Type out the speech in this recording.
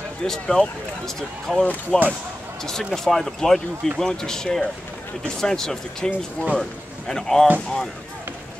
This belt is the color of blood, to signify the blood you would be willing to share in defense of the king's word and our honor.